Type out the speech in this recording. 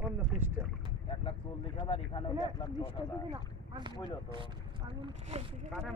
অন্য সিস্টেম। 1,40,000, এখানে 1,10,000 হইলো তো।